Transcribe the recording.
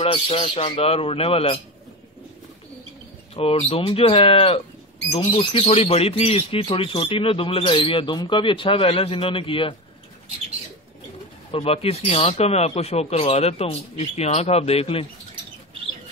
बड़ा अच्छा है, शानदार उड़ने वाला है। और दुम जो है, दुम उसकी थोड़ी बड़ी थी, इसकी थोड़ी छोटी इन्होंने दुम लगाई हुई है। दुम का भी अच्छा बैलेंस इन्होंने किया है। और बाकी इसकी आंख का मैं आपको शौक करवा देता हूँ, इसकी आंख आप देख लें।